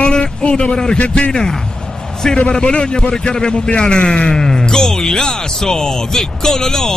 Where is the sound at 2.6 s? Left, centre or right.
Left.